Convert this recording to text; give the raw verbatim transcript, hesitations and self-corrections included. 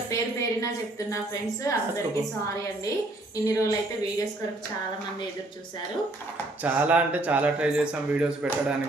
పేరు పేరున చెప్తున్నా ఫ్రెండ్స్, అందరికీ సారీ అండి. ఇన్ని రోజులు అయితే వీడియోస్ కొరకు చాలా మంది ఎదురు చూశారు. చాలా అంటే చాలా ట్రై చేసాం వీడియోస్ పెట్టడానికి.